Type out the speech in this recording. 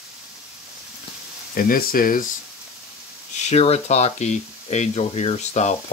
And this is Shiratake angel hair style